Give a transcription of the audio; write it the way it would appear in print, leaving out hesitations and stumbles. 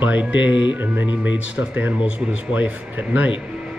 By day, and then he made stuffed animals with his wife at night.